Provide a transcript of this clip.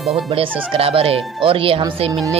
बहुत बड़े सब्सक्राइबर है और ये हमसे मिलने।